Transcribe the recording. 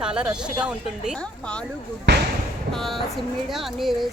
చాలా రష్గా ఉంటుంది. పాలు, గుడ్డు, సిమ్మిడ అన్నీ.